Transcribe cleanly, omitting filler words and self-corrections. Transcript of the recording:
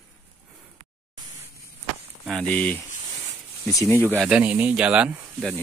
Nah, di sini juga ada nih, ini jalan dan.